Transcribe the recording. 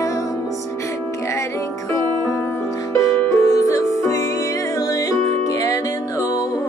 Getting cold, lose the feeling, getting old.